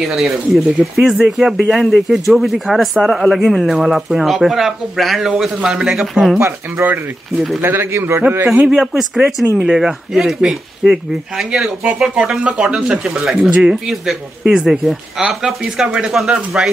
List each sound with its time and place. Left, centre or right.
0.0 s speech: centre
6.3 s a man's voice: right
8.6 s speech: centre
12.4 s speech: centre